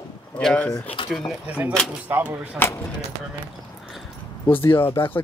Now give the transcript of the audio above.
Yeah, Okay. Dude, his name's like Gustavo or something. He did it for me. Was the backlight